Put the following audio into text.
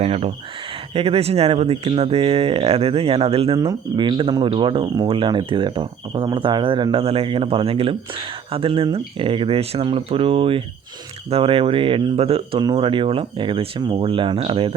കേട്ടോ. ഏകദേശം ഞാനിപ്പോൾ നിൽക്കുന്നത്, അതായത് ഞാൻ അതിൽ നിന്നും വീണ്ടും നമ്മൾ ഒരുപാട് മുകളിലാണ് എത്തിയത് കേട്ടോ. അപ്പോൾ നമ്മൾ താഴെ രണ്ടാം നിലയൊക്കെ ഇങ്ങനെ പറഞ്ഞെങ്കിലും അതിൽ നിന്നും ഏകദേശം നമ്മളിപ്പോൾ ഒരു എന്താ പറയുക ഒരു 80-90 അടിയോളം ഏകദേശം മുകളിലാണ്. അതായത്.